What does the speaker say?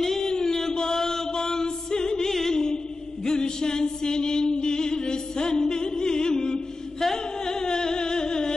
Bağban senin, gülşen senindir, sen benim. Hey.